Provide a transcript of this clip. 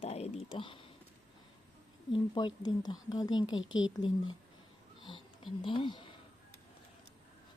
Tayo dito. Import din to. Galing kay Caitlin din. Ayan, ganda.